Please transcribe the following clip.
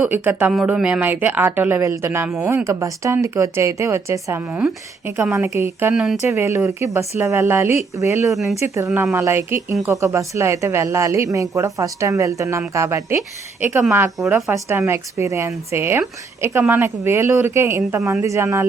ఇక తమ్ముడు మేమైతే ఆటోలో వెళ్తున్నాము. ఇంకా బస్ స్టాండ్కి వచ్చి అయితే వచ్చేసాము. ఇక మనకి ఇక్కడ నుంచే వేలూరుకి బస్సులో వెళ్ళాలి. వేలూరు నుంచి తిరువణ్ణామలైకి ఇంకొక బస్సులో అయితే వెళ్ళాలి. మేము కూడా ఫస్ట్ టైం వెళ్తున్నాం కాబట్టి ఇక మాకు కూడా ఫస్ట్ టైం ఎక్స్పీరియన్సే. ఇక మనకి వేలూరుకే ఇంతమంది జనాలు.